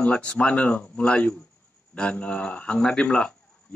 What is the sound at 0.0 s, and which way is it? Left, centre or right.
Speech, left.